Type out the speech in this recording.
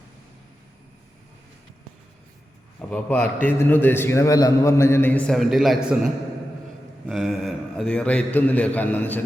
അപ്പോൾ പാർട്ടി ഇതിന് ഉദ്ദേശിക്കുന്ന വില എന്ന് പറഞ്ഞു കഴിഞ്ഞിട്ടുണ്ടെങ്കിൽ 70 lakhs ആണ്. അധികം റേറ്റ് ഒന്നുമില്ല. കാരണം എന്ന് വെച്ചിട്ടുണ്ടെങ്കിൽ.